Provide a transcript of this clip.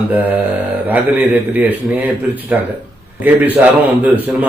அந்த ராகினி ரெக்ரியேஷனையே பிரிச்சுட்டாங்க. கேபி சாரும் வந்து சினிமா.